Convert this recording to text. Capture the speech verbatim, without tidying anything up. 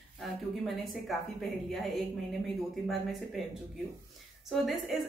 क्योंकि मैंने इसे काफ़ी पहन लिया है, एक महीने में ही दो तीन बार मैं इसे पहन चुकी हूँ। So this is